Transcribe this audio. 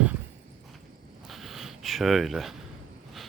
Şöyle.